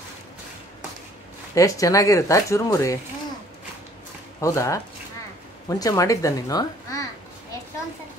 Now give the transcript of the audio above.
Taste ಚೆನ್ನಾಗಿರುತ್ತಾ ಚುರುಮುರಿ? ಹೌದಾ? ಮುಂಚೆ ಮಾಡಿದ್ದ ನೀನು? ಎಷ್ಟೊಂದು.